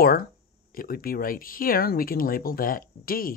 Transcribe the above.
Or it would be right here, and we can label that D.